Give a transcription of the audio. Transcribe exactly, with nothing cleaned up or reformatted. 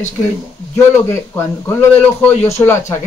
Es que yo lo que, cuando, con lo del ojo, yo solo achaqué.